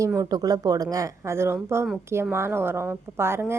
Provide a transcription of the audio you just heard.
மூட்டுக்குள்ளே போடுங்க. அது ரொம்ப முக்கியமான உரம். இப்போ பாருங்கள்.